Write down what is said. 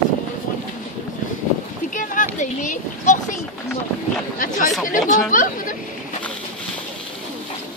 To get that they me bossy. That's why I said both of them.